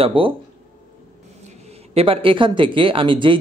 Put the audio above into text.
যাব। এবার এখান থেকে আমি যেই